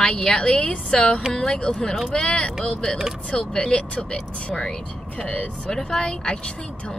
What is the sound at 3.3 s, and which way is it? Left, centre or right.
Speech, left.